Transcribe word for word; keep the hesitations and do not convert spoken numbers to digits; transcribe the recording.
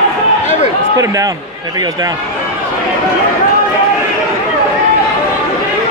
Let's put him down if he goes down.